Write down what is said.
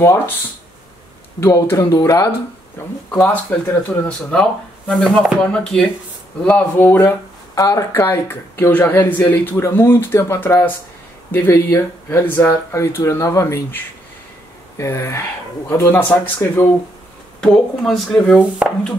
Mortos, do Autran Dourado, que é um clássico da literatura nacional, da mesma forma que Lavoura Arcaica, que eu já realizei a leitura muito tempo atrás, deveria realizar a leitura novamente. O Raduan Nassar escreveu pouco, mas escreveu muito.